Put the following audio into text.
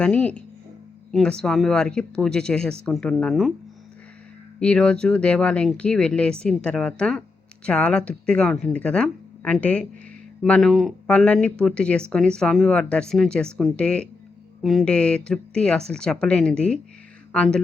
కానీ ఇంకా స్వామివారికి పూజ చేసేసుకుంటున్నాను. ఈరోజు దేవాలయంకి వెళ్ళేసిన తర్వాత చాలా తృప్తిగా ఉంటుంది కదా. అంటే మనం పనులన్నీ పూర్తి చేసుకొని స్వామివారి దర్శనం చేసుకుంటే ఉండే తృప్తి అసలు చెప్పలేనిది. అందులో.